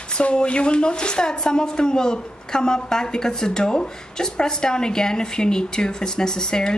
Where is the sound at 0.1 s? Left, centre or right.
Left.